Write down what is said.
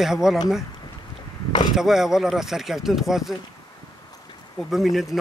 Hevala me ji tevaya hevala re serkeftin dixwazin û bimînin.